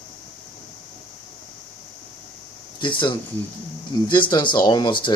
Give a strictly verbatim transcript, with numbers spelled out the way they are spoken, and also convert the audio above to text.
Distance, distance almost.